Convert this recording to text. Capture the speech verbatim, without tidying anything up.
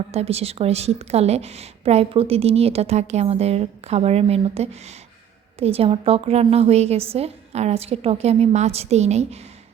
বিশেষ করে শীতকালে প্রায় প্রতিদিনই এটা থাকে আমাদের খাবারের মেনুতে। তো এই যে আমার টক রান্না হয়ে গেছে, আর আজকে টকে আমি মাছ দিই নাই।